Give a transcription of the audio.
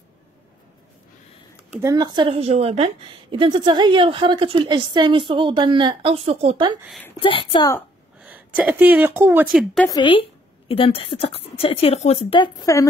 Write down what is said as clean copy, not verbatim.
إذا نقترح جوابا. إذا تتغير حركة الأجسام صعودا أو سقوطا تحت تأثير قوة الدفع. إذا تحت تأثير قوة الدفع.